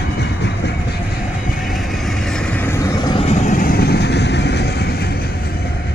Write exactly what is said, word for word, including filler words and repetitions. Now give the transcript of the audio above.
(no speech)